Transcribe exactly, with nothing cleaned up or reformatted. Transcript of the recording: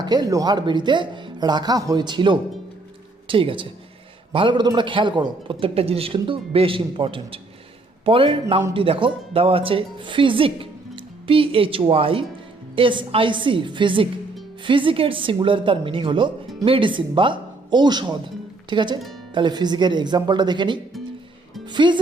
তাকে লোহার বেড়িতে রাখা হয়েছিল। ঠিক আছে, ভালো করে তোমরা খেয়াল করো, প্রত্যেকটা জিনিস কিন্তু বেশ ইম্পর্ট্যান্ট। পরের নাউনটি দেখো, দেওয়া আছে physic, P H Y S I C, physic. ফিজিকের singular তার মিনিং হলো মেডিসিন বা ঔষধ। ঠিক আছে, তাহলে ফিজিকের এক্সাম্পলটা দেখে নিই। ফিজিক।